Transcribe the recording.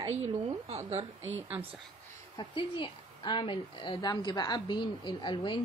اي لون أقدر إيه امسحه. هبتدي اعمل دمج بقى بين الألوان.